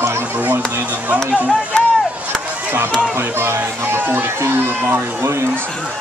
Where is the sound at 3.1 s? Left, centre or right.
Right.